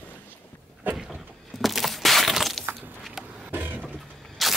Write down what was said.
(no speech)